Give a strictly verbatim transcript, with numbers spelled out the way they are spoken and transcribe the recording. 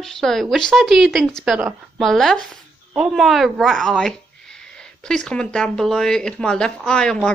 So which side do you think's better? My left or my right eye? Please comment down below if my left eye or my